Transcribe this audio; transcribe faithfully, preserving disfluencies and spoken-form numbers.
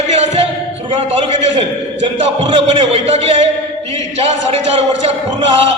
असेल, सुरगाणा तालुक्यातील असेल, जनता पूर्णपणे वैतागली आहे. ती चार साडेचार वर्षात पूर्ण हा.